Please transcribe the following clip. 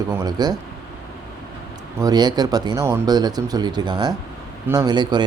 உங்களுக்கு. ஒரு ஏக்கர் பார்த்தீங்கன்னா 9 லட்சம் சொல்லிட்டு இருக்காங்க. இன்னும் விலை குறைய.